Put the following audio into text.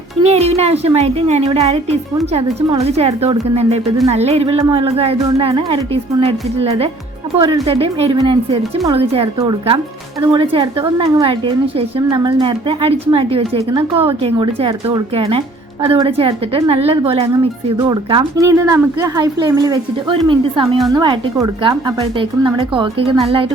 ഇനി എരിവിനാവശ്യമായിട്ട് ഞാനിവിടെ 1/2 ടീസ്പൂൺ ചതച്ച് മുളക് ചേർത്ത് കൊടുക്കുന്നുണ്ട്. ഇപ്പോൾ ഇത് നല്ല എരിവുള്ള മുളക് ആയതുകൊണ്ടാണ് 1/2 ടീസ്പൂൺ എടുത്തിട്ടുള്ളത്. അപ്പോൾ ഓരോരുത്തരുടെയും എരിവിനനുസരിച്ച് മുളക് ചേർത്ത് കൊടുക്കാം. അതും കൂടെ ചേർത്ത് ഒന്നങ്ങ് വാട്ടിയതിന് ശേഷം നമ്മൾ നേരത്തെ അടിച്ചു മാറ്റി വെച്ചേക്കുന്ന കോവക്കയും കൂടി ചേർത്ത് കൊടുക്കുകയാണ്. അതുകൂടെ ചേർത്തിട്ട് നല്ലതുപോലെ അങ്ങ് മിക്സ് ചെയ്ത് കൊടുക്കാം. ഇനി ഇത് നമുക്ക് ഹൈ ഫ്ലെയിമിൽ വെച്ചിട്ട് 1 മിനിറ്റ് സമയം ഒന്ന് വഴറ്റി കൊടുക്കാം. അപ്പോഴത്തേക്കും നമ്മുടെ കോവക്കയ്ക്ക് നല്ലതായിട്ട്